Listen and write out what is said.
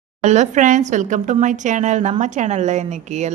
Hello friends, welcome to my channel. நம்ம சேனலில் இன்றைக்கி.